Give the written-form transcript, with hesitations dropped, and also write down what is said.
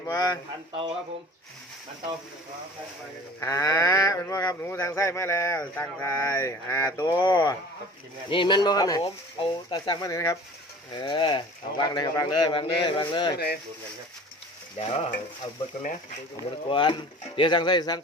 มา พันเตาครับผม พันเตา เป็นว่าครับหนูทางไส้มาแล้วทางไทยตัว นี่แม่นบ่ครับเนี่ย ผมเอาตาสั่งมาหน่อยนะครับ เออเอาวางเลยครับวางเลยวางเลยวางเลย เดี๋ยวเอาเบิดกันไหม เอาหมดก่อนเดี๋ยวสั่งไส้สั่ง